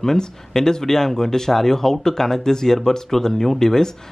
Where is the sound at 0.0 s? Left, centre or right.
Centre.